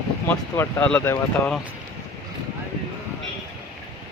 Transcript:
मस्त वाटतं आलं आहे वातावरण.